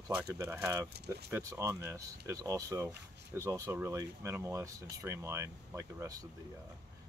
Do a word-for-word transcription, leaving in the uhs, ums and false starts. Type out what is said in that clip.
Placard that I have that fits on this is also is also really minimalist and streamlined like the rest of the uh,